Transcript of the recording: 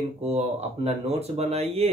इनको अपना नोट्स बनाइए।